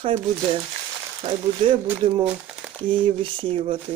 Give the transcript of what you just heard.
Хай буде, хай буде, будемо її висіювати.